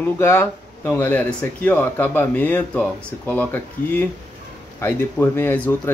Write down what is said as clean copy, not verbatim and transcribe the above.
Lugar. Então, galera, esse aqui, ó, acabamento, ó, você coloca aqui, aí depois vem as outras.